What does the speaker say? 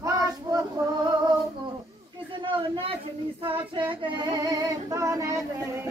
Kaş bu kızını neçini saçı tane.